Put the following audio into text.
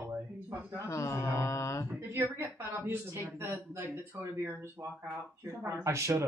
Away. You fucked up. Aw. If you ever get fed up, just take the tote of beer and just walk out to your car. I should.